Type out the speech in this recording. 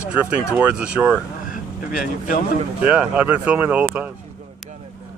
Drifting towards the shore. Are you filming? Yeah, I've been filming the whole time.